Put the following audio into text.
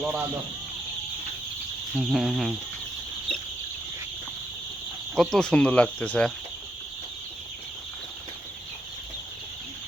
হুম হুম হুম। কত সুন্দর লাগতেছে।